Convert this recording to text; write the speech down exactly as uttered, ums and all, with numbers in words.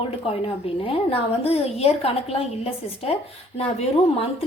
Gold காயினும் அப்படின்னு. நான் வந்து இயர் கணக்கெலாம் இல்லை சிஸ்டர், நான் வெறும் மந்த்லி.